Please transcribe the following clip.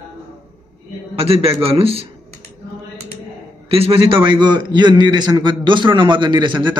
अझै ब्याक गर्नुहोस्। त्यसपछि तपाईँको यो निर्देशनको दोस्रो नम्बरको निर्देशन चाहिँ।